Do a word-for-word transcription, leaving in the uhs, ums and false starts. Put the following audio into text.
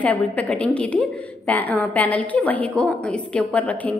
Fabric पे cutting की थी पै, पैनल की, वही को इसके ऊपर रखेंगे।